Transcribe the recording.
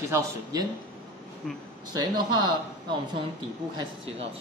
介绍水烟。水烟的话，那我们从底部开始介绍起。